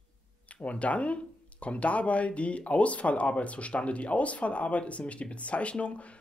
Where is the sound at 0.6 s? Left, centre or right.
Left.